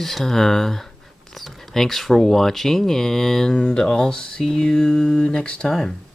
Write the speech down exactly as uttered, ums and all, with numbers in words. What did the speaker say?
Uh, thanks for watching, and I'll see you next time.